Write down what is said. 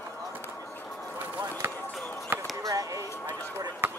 We were at 8. I just scored it.